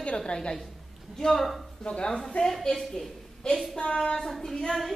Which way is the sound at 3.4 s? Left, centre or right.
Left.